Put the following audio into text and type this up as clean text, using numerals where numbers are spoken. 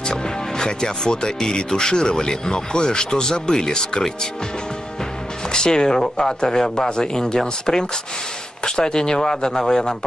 Хотя фото и ретушировали, но кое-что забыли скрыть. К северу от авиабазы Индиан Спрингс в штате Невада на военном